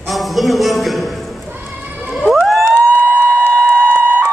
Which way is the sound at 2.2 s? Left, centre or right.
Centre.